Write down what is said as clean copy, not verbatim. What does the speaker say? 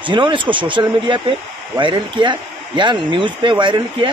जिन्होंने इसको social media पे वायरल किया या न्यूज़ पे वायरल किया।